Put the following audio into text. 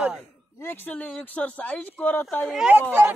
एक से ले एक्सरसाइज करता।